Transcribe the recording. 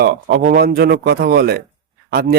অপমানজনক কথা বলে। আপনি।